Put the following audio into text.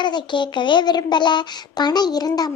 அதை கேட்கவே விரும்பலை. பணம் இருந்தால்.